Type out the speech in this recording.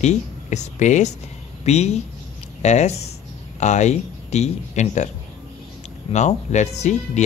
Space PSIT enter. Now let's see.